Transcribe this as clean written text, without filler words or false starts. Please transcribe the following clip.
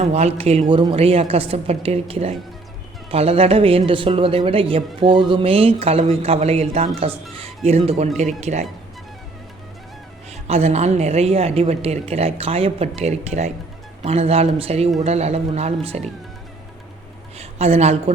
வாழ்க்கையில் ஒரு முறையாக கஷ்டப்பட்டிருக்கிறாய்? பல தடவை என்று சொல்வதை விட எப்போதுமே கவலையில் தான் இருந்து கொண்டிருக்கிறாய். அதனால் நிறைய அடிபட்டிருக்கிறாய், காயப்பட்டிருக்கிறாய், மனதாலும் சரி உடல் அளவுனாலும் சரி. அதனால் கூட.